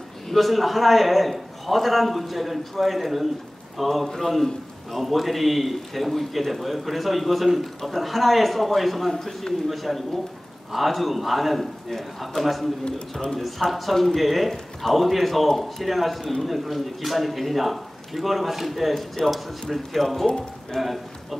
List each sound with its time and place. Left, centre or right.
0.3 s a man's voice: centre
4.1 s speech: centre
4.9 s a man's voice: centre
9.1 s speech: centre
9.7 s a man's voice: centre
12.8 s a man's voice: centre
13.4 s a man's voice: centre